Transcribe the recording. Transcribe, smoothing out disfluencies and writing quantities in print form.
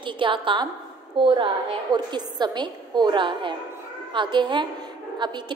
कि क्या काम हो रहा है और किस समय हो रहा है। आगे है अभी।